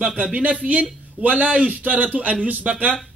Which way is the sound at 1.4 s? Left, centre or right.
Right.